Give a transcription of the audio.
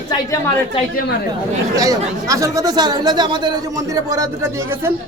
চাইতে মারে, চাইতে মারে। যাই হোক, আসল কথা স্যার হইলো যে আমাদের ওই যে মন্দিরে বরাদ্দটা দিয়ে গেছেন।